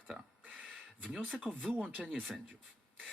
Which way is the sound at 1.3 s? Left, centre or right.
Centre.